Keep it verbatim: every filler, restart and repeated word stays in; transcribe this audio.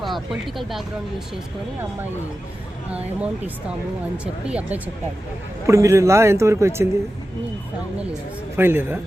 Political background use చేసుకొని అమ్మాయి amount ఇస్తాము అని చెప్పి ఈ అబ్బాయి చెప్పాడు. ఇప్పుడు మీరు లా ఎంతవరకు వచ్చింది? Final years. Final ఇయరా?